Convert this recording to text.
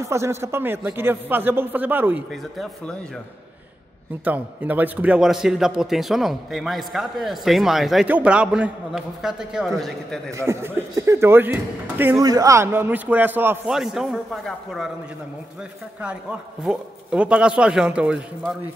Fazendo escapamento. Nós queria fazer o bagulho fazer barulho. Fez até a flanja. Então, ainda vai descobrir agora se ele dá potência ou não. Tem mais escape? É só Tem mais. Aí tem o brabo, né? Não, nós vamos ficar até que hora hoje aqui? Até 10 horas da noite? Então hoje tem luz. Ah, não escurece lá fora, então. Se você for pagar por hora no dinamômetro, vai ficar caro, hein? Ó. Eu vou pagar sua janta hoje. Tem barulho.